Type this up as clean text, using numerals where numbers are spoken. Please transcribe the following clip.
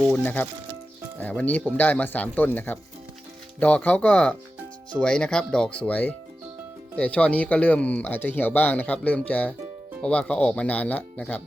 นนะครับ วันนี้ผมได้มา 3 ต้นนะครับ ดอกเขาก็ สวยนะครับ ดอกสวย แต่ช่อนี้ก็เริ่มอาจจะเหี่ยวบ้างนะครับ เริ่มจะเพราะว่าเขาออกมานานแล้วนะครับ